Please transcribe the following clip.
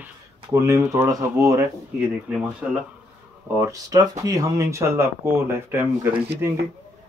खोलने में थोड़ा सा वो हो रहा है, ये देख लें माशाल्लाह। और स्टफ़ की हम इंशाल्लाह आपको life time guarantee देंगे।